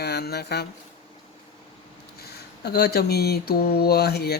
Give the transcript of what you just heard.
านนะครับ แล้วก็จะมีตัวเอก